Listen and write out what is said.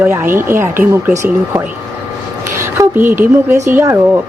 ပြောရရင်အဲ့ဒါဒီမိုကရေစီလို့ခေါ်တယ်ဟုတ်ပြီ၊ဒီမိုကရေစီကတော့